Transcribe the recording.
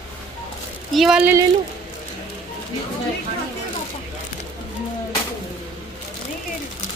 ये वाले ले लो।